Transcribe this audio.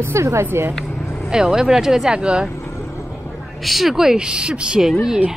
40块钱。哎呦，我也不知道这个价格是贵是便宜。